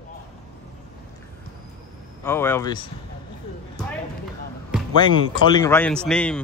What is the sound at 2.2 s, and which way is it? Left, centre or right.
Speech, centre.